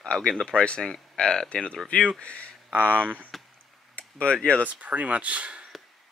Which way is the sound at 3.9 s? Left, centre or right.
Left.